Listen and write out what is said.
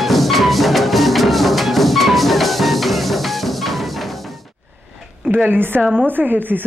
Realizamos ejercicios.